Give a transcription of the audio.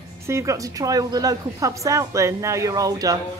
So you've got to try all the local pubs out then, now you're older.